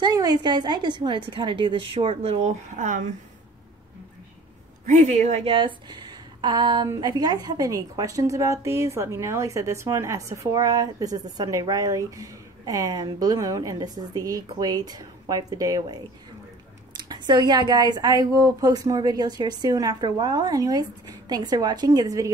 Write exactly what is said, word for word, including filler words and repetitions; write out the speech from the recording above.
So anyways, guys, I just wanted to kind of do this short little um, review, I guess. Um, if you guys have any questions about these, let me know. Like I said, this one at Sephora, this is the Sunday Riley and Blue Moon, and this is the Equate Wipe the Day Away. So yeah, guys, I will post more videos here soon after a while. Anyways, thanks for watching. Give this video